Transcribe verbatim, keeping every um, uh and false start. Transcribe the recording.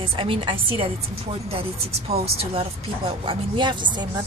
I mean, I see that it's important that it's exposed to a lot of people. I mean, we have the same, not.